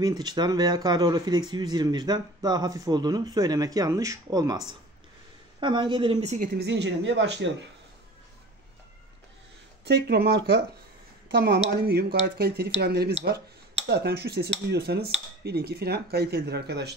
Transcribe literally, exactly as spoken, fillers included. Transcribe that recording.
Vintage'dan veya Carraro Flex yüz yirmi birden daha hafif olduğunu söylemek yanlış olmaz. Hemen gelelim bisikletimizi incelemeye başlayalım. Tektro marka, tamamı alüminyum, gayet kaliteli frenlerimiz var. Zaten şu sesi duyuyorsanız bilin ki fren kalitelidir arkadaşlar.